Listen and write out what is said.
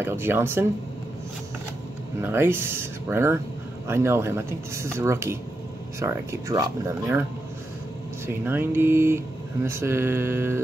Michael Johnson. Nice. Brenner. I know him. I think this is a rookie. Sorry, I keep dropping them there. Let's see, 90. And this is